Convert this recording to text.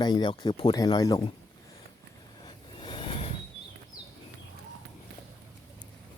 ได้อย่างเดียวคือพูดให้น้อยลง